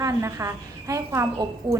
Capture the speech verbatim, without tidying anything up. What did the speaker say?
านนะคะ ให้ความอบอุ่น